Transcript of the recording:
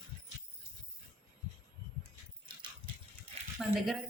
మన దగ్గర.